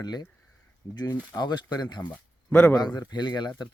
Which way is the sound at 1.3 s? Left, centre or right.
Left.